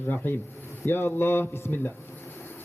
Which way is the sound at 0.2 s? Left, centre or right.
Left.